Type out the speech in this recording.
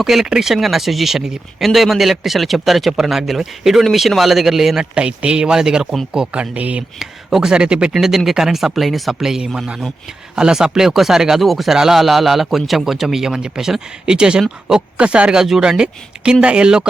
ఒక ఎలక్ట్రీషియన్గా నా సజెషన్ ఇది. ఎంతో మంది ఎలక్ట్రీషియన్లు చెప్తారో చెప్పారో నాకు తెలియదు. ఇటువంటి మిషన్ వాళ్ళ దగ్గర లేనట్టయితే వాళ్ళ దగ్గర కొనుక్కోకండి. ఒకసారి అయితే పెట్టండి, దీనికి కరెంట్ సప్లైని సప్లై చేయమన్నాను. అలా సప్లై ఒక్కసారి కాదు, ఒకసారి అలా అలా అలా అలా కొంచెం కొంచెం ఇయ్యమని చెప్పేసాను, ఇచ్చేసాను. ఒక్కసారిగా చూడండి కింద ఎల్లో.